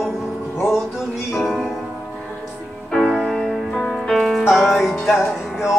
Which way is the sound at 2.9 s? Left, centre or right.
Centre.